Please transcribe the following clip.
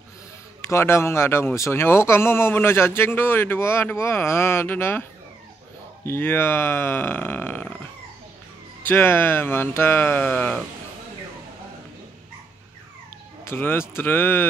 Kok ada nggak ada musuhnya? Oh, kamu mau bunuh cacing tuh di bawah, di bawah. Ah, itu dah. Iya. Cek, mantap. Terus, terus.